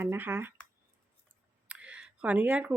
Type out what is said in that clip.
นะคะ ขออนุญาตครู